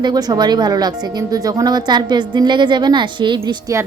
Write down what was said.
দেখবে সবারই ভালো লাগছে, কিন্তু যখন আবার 4-5 দিন লেগে যাবে না, সেই বৃষ্টি আর।